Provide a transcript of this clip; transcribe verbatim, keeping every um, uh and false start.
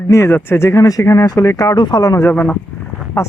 নিয়ে যাচ্ছে, যেখানে সেখানে আসলে কার্ডও ফালানো যাবে না।